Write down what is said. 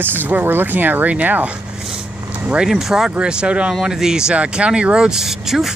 This is what we're looking at right now. Right in progress out on one of these county roads,